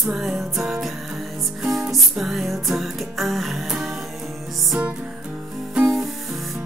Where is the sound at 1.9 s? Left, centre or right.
Centre.